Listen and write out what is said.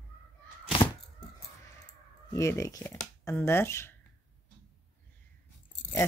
ये देखिए अंदर।